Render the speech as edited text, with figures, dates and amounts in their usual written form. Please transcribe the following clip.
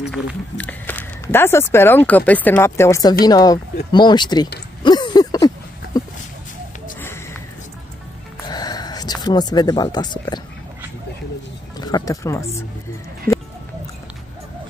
Da, să sperăm că peste noapte or să vină monștri. Ce frumos se vede balta, super. Foarte frumos.